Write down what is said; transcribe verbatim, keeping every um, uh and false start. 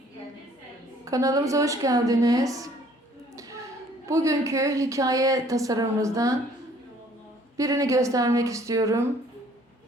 Kanalımıza hoş geldiniz. Bugünkü hikaye tasarımımızdan birini göstermek istiyorum.